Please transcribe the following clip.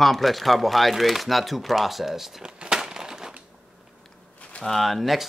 Complex carbohydrates, not too processed. Next